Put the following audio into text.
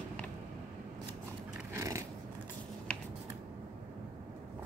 (no speech)